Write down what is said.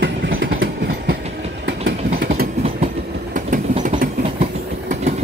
(no speech)